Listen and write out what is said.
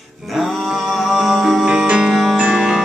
Now.